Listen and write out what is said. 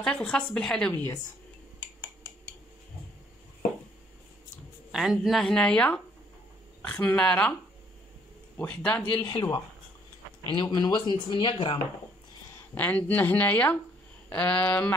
الخاص بالحلويات. عندنا هنايا خمارة وحده ديال الحلوة، يعني من وزن 8 غرام. عندنا هنايا.